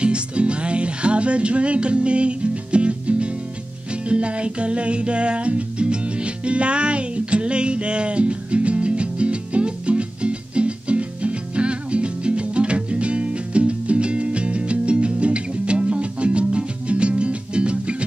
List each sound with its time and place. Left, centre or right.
0.0 s music: right